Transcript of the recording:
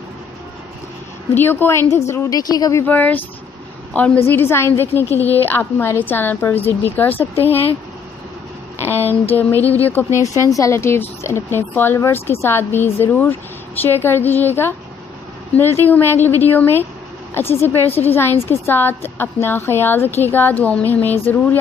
Video को and तक ज़रूर देखिएगा व्यूअर्स, और मज़ीद डिज़ाइन देखने के लिए आप हमारे चैनल पर विज़िट भी कर सकते हैं। एंड मेरी वीडियो को अपने friends, relatives and अपने फॉलोअर्स के साथ भी ज़रूर शेयर कर दीजिएगा। मिलती हूँ मैं अगली वीडियो में अच्छे से प्यारे से डिज़ाइंस के साथ। अपना ख्याल रखिएगा, दुआओं में हमें ज़रूर।